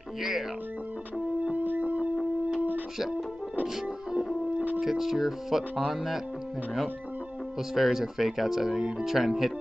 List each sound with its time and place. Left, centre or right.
1.6 s music: right
4.8 s speech: centre
7.7 s speech: centre